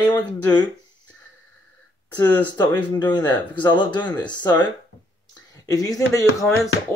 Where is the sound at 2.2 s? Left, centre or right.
Centre.